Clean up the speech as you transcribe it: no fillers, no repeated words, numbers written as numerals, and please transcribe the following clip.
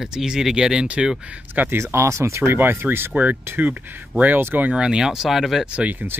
It's easy to get into. It's got these awesome 3x3 square tubed rails going around the outside of it, so you can